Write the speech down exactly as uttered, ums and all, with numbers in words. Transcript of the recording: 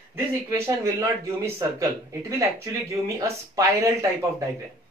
This equation will not give me circle. It will actually give me a spiral type of diagram.